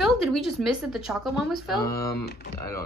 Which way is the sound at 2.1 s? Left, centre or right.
Left.